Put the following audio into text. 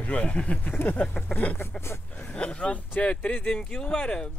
Važiuoja. Čia 30 kilų varė.